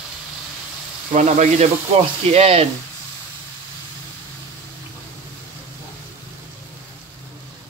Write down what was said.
Sebab nak bagi dia berkuah sikit kan.